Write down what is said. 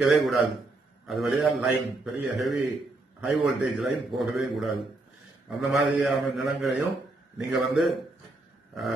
கூடாது. அது வழியா லைன், பெரிய heavy high voltage line போகவே கூடாது. அந்த மாதிரியான நிலங்களையும் நீங்க வந்து